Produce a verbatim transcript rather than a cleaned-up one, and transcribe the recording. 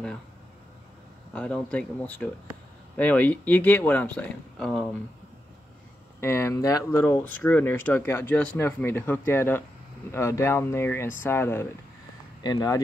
Now. I don't think it wants to do it. But anyway, you, you get what I'm saying. Um, and that little screw in there stuck out just enough for me to hook that up uh, down there inside of it. And I